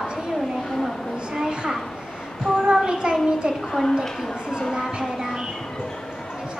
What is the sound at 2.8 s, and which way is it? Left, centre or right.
Speech, right.